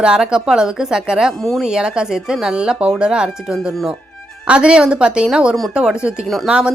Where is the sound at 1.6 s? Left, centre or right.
Centre.